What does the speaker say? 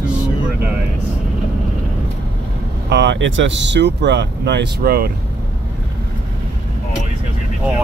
Super nice. It's a supra nice road. Oh, these guys are going to be